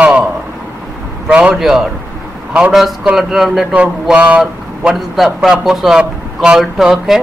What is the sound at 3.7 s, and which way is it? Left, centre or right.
Speech, centre.